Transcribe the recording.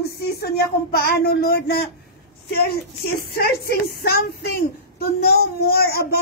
Season niya kung paano, Lord, na she's searching something to know more about.